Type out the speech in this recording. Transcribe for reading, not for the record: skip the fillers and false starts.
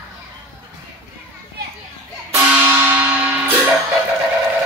(no speech)